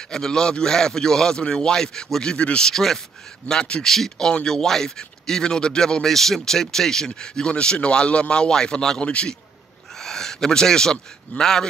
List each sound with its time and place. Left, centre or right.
0.1 s speech: centre
2.7 s speech: centre
3.4 s speech: centre
9.9 s speech: centre